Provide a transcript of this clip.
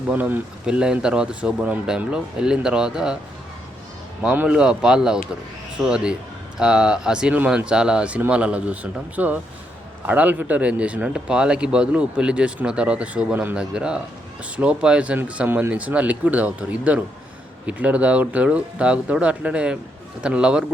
శోభనం పెళ్ళైన తర్వాత శోభనం టైంలో వెళ్ళిన తర్వాత మామూలుగా పాలు తాగుతారు. సో అది ఆ సీన్లు మనం చాలా సినిమాలలో చూస్తుంటాం. సో అడాల్ఫ్ హిట్లర్ ఏం చేసిండంటే పాలకి బదులు పెళ్లి చేసుకున్న తర్వాత శోభనం దగ్గర స్లో పాయిజన్కి సంబంధించిన లిక్విడ్ తాగుతారు ఇద్దరు. హిట్లర్ తాగుతాడు, అట్లనే తన లవర్.